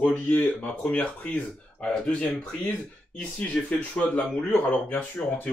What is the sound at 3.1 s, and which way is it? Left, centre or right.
Speech, left.